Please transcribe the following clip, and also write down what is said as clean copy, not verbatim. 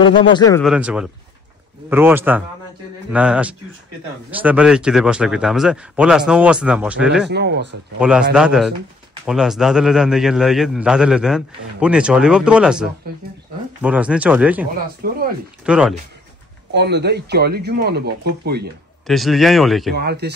Birindan boshlaymiz birinchi bo'lib. Rivojdan. Na, 2-3 chiqib ketamiz. İşte 1 2 deb boshlab ketamiz. Bolasi novvosidan boshlaylik. Bolasi novvos aka. Bolasi dadil. Bolasi dadilidan deganlarga dadilidan. Bu necha oylik bo'pti bolasi? Bolasi necha oylik ekan? Bolasi 4 oylik. 4 oylik. Qornida 2 oylik gumoni bor, qo'yib qo'ygan. Teshilgan yo'q lekin. Hali.